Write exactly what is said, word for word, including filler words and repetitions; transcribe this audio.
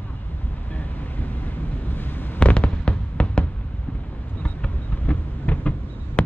(no speech)